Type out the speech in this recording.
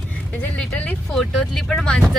म्हणजे लिटरली फोटोतली पण माणसं.